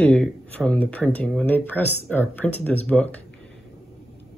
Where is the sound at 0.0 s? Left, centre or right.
Centre.